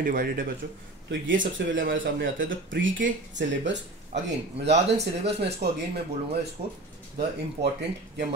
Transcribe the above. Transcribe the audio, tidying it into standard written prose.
Divided है बच्चों। तो ये सबसे पहले हमारे सामने आता है the pre K syllabus. Again rather than syllabus में इसको अगेन मैं बोलूँगा इसको the important या।